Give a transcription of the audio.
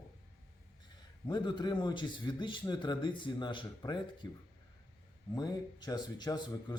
Ми, дотримуючись ведичної традиції наших предків, ми час від часу використовуємо.